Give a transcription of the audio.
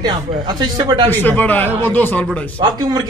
यहाँ पर। अच्छा, इससे बड़ा भी इससे बड़ा है वो, 2 साल बड़ा है। आपकी उम्र?